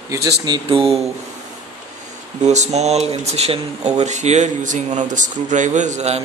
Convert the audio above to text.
You just need to do a small incision over here using one of the screwdrivers. I'm